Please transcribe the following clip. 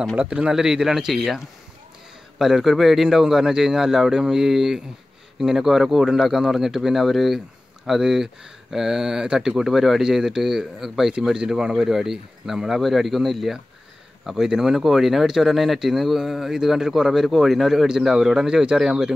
നമ്മളത്രയും നല്ല രീതിയിലാണ് ചെയ്യുക. പലർക്കൊരു പേടിയുണ്ടാവും. കാരണം വെച്ച് കഴിഞ്ഞാൽ എല്ലാവരുടെയും ഈ ഇങ്ങനെയൊക്കെ ഓരോ കൂടുണ്ടാക്കാന്ന് പറഞ്ഞിട്ട് പിന്നെ അവർ അത് തട്ടിക്കൂട്ട് പരിപാടി ചെയ്തിട്ട് പൈസയും മേടിച്ചിട്ട് പോണ പരിപാടി. നമ്മളാ പരിപാടിക്കൊന്നും ഇല്ല. അപ്പോൾ ഇതിന് മുന്നേ കോഴീനെ മേടിച്ചവർ തന്നെ നെറ്റിൽ നിന്ന് ഇത് കണ്ടിട്ട് കുറേ പേര് കോഴീനെ മേടിച്ചിട്ടുണ്ട്. അവരോട് തന്നെ ചോദിച്ചറിയാൻ പറ്റും.